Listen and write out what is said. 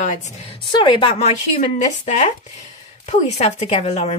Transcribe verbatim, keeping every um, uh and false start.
Sorry about my humanness there. Pull yourself together, Lauren.